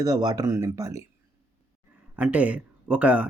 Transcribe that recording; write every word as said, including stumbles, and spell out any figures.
వాటర్ని నింపాలి. అంటే ఒక.